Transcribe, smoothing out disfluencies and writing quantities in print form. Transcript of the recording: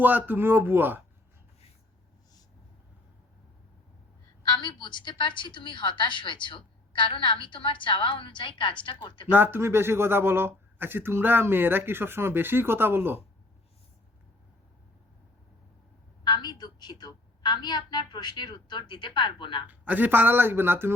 বুয়া, তুমিও বুয়া। আমি বুঝতে পারছি তুমি হতাশ হয়েছো, কারণ আমি তোমার চাওয়া অনুযায়ী কাজটা করতে না, তুমি বেশি কথা বলো। আচ্ছা, তোমরা মেয়েরা কি সবসময় বেশি কথা বলো? আমি দুঃখিত, আমি আপনার প্রশ্নের উত্তর দিতে পারবো না। আচ্ছা, পারা লাগবে না তুমি।